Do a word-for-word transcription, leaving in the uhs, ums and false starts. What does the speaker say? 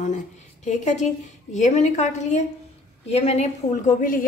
है। ठीक है जी, ये मैंने काट लिए। ये मैंने फूल गोभी ली।